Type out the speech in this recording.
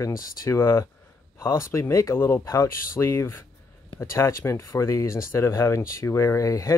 To possibly make a little pouch sleeve attachment for these instead of having to wear a head.